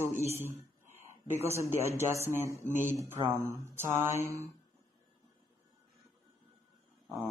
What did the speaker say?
So easy because of the adjustment made from time.